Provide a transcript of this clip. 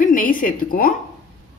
நெய் சேர்த்துக்குவோம்.